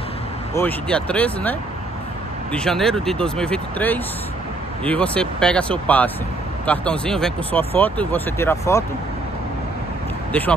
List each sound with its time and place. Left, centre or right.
0.6 s speech: centre